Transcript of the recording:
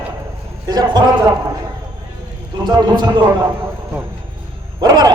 त्याच्या खोलात जात नाही. तुमचा दूध संघ होता, बरोबर आहे.